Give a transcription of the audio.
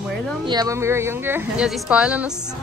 Wear them? Yeah, when we were younger. Yeah, he's spoiling us.